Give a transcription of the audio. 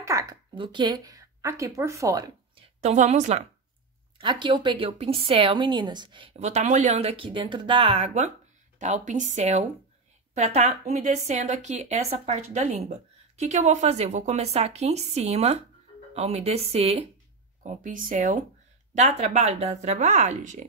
Caca do que aqui por fora. Então, vamos lá. Aqui eu peguei o pincel, meninas. Eu vou tá molhando aqui dentro da água, tá? O pincel, pra tá umedecendo aqui essa parte da língua. O que que eu vou fazer? Eu vou começar aqui em cima a umedecer com o pincel. Dá trabalho? Dá trabalho, gente.